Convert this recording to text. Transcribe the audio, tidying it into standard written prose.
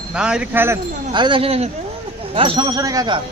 না, এটা খাইলেন। আরে দেখেন, আর সমস্যা নেই কাকা।